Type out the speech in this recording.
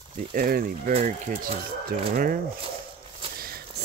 The early bird catches the worm.